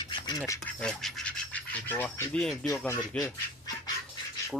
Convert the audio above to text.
என்ன? இப்போ வா. இது ஏன் இப்படி உக்காந்துருக்கு?